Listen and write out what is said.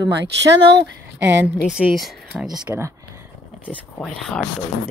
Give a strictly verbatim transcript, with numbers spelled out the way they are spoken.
My channel, and this is, I'm just gonna, it is quite hard doing.